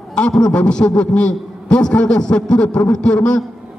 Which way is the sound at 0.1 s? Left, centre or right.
Centre.